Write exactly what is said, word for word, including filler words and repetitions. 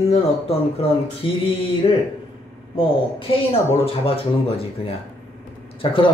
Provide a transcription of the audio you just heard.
있는 어떤 그런 길이를 뭐 K나 뭘로 잡아주는 거지, 그냥. 자, 그럼.